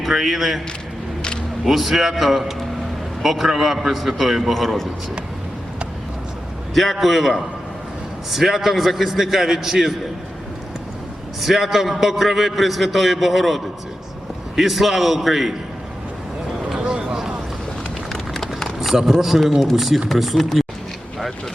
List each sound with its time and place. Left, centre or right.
0.0 s a man's voice: centre
1.6 s a man's voice: centre
6.9 s a man's voice: centre
11.3 s a man's voice: centre
16.8 s a sound: right
18.1 s run: centre
18.8 s a sound: centre
19.2 s a man's voice: centre